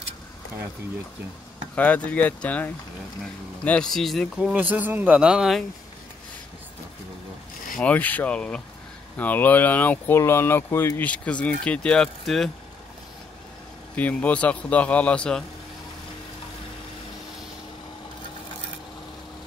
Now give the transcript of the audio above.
Hayot o'rgatgan. Hayot o'rgatgan, ha? Nafsingizni qo'lisiz undadan, ha? Estag'firulloh. Maşallah. Loylarni ham qo'llarini qo'yib ish qizg'in ketyapti. Pin bo'lsa xudo xolasa.